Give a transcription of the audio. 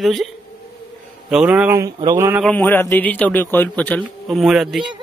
ଦଉଛି। ରଘୁନନା କଣ ମୁହଁରେ ହାତ ଦେଇଦେଇଛି? ତାକୁ ଟିକେ କହିଲୁ, ପଚାରିଲୁ, ମୁହଁରେ ହାତ ଦେଇଛି।